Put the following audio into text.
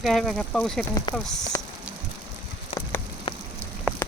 काय बघा, पाऊस येत आहे, पाऊस.